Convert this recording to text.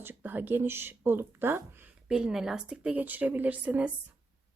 Daha geniş olup da beline lastik de geçirebilirsiniz.